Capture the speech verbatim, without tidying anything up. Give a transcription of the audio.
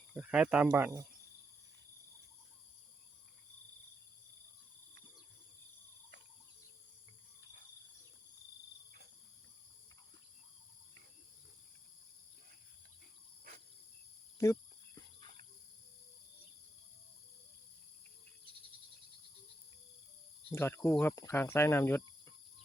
ขายตามบ้านครับ ยอดคู่ครับข้างซ้ายน้ำหยด